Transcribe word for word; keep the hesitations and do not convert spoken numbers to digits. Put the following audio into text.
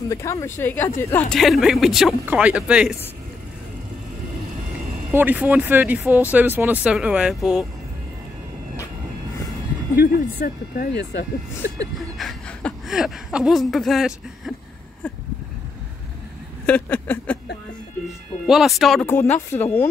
The camera shake, I did, that did make me jump quite a bit. forty-four and thirty-four, service one oh seven to airport. You even said prepare yourself. I wasn't prepared. Well, I started recording after the horn.